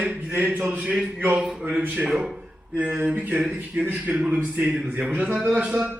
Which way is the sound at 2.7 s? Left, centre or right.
Right.